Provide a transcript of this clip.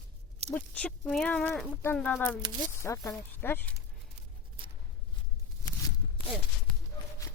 Bu çıkmıyor ama buradan da alabiliriz arkadaşlar. Evet.